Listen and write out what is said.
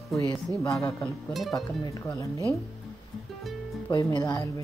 వేసి బాగా కలుపుకొని పక్కన పెట్టుకోవాలండి. పొయ్యి మీద ఆయిల్.